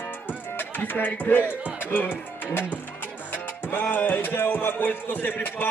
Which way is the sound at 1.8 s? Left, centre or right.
Left.